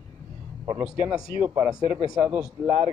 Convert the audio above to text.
Por los que han nacido para ser besados larga.